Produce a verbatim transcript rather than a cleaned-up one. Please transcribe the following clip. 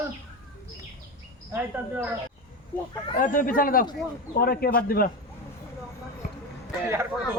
এই তানজিম, এই তুমি পিছনে দাও, পরে কে বাদ দিবা?